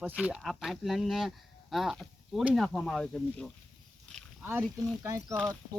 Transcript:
પછી આ પાઇપલાઇનને તોડી નાખવામાં આવે છે મિત્રો. આ રીતનું કંઈક.